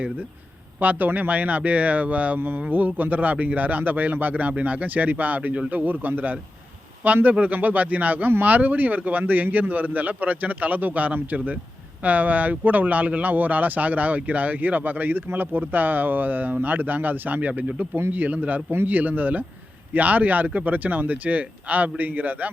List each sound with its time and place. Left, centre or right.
0.8 s speech: right
17.6 s speech: right
18.1 s speech: right